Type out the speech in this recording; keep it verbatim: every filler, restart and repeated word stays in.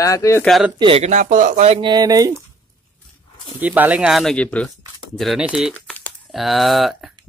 Aku ya gak ngerti ya kenapa kok koyo ngene iki. Iki paling anu iki, Bro. Jerone si uh,